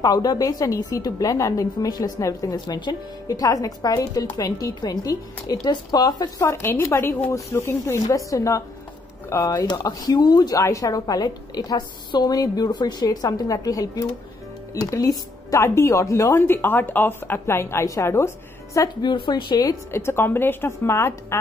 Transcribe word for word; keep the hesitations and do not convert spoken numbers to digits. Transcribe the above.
Powder based and easy to blend, and the information list and everything is mentioned. It has an expiry till twenty twenty. It is perfect for anybody who's looking to invest in a uh, you know, a huge eyeshadow palette. It has so many beautiful shades, something that will help you literally study or learn the art of applying eyeshadows. Such beautiful shades. It's a combination of matte